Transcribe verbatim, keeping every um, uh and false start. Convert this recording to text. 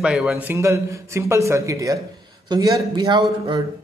By one single simple circuit here. So here we have uh,